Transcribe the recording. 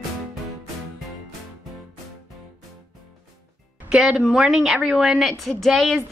Good morning, everyone. Today is